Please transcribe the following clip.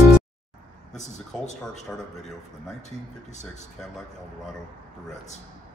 This is a cold start startup video for the 1956 Cadillac Eldorado Biarritz.